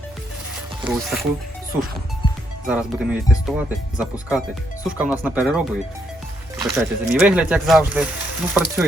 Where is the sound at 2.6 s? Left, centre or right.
Centre.